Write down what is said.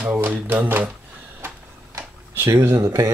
How we've done the shoes and the pants.